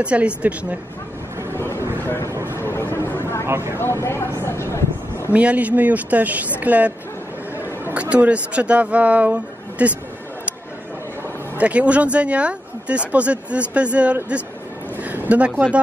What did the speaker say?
Specjalistycznych. Mijaliśmy już też sklep, który sprzedawał takie urządzenia do nakładania.